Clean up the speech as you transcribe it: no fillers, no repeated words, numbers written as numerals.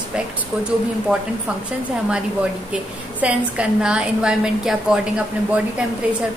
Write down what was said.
Aspects को, जो भी इंपॉर्टेंट फंक्शंस है हमारी बॉडी के, सेंस करना, एनवायरनमेंट के अकॉर्डिंग अपने बॉडी टेम्परेचर।